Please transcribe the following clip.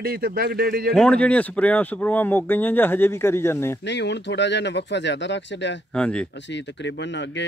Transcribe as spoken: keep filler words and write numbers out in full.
تے بیگ ڈیڈی جیہڑی۔ ہن جیہڑیاں سپریاں سپروآں مک گئیاں جاں ہجے وی کری جاندے آ؟ نہیں، ہن تھوڑا جیہا نا وقفہ زیادہ رکھ چھڈیا۔ ہاں جی۔ اسیں تقریباً اگے۔